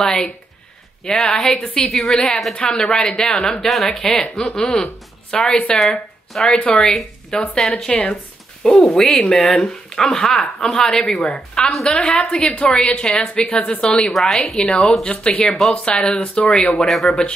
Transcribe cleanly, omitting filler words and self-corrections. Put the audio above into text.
Like, yeah, I hate to see if you really had the time to write it down. I'm done. I can't. Mm-mm. Sorry, sir. Sorry, Tory. Don't stand a chance. Ooh, wee, man. I'm hot. I'm hot everywhere. I'm gonna have to give Tory a chance because it's only right, you know, just to hear both sides of the story or whatever. But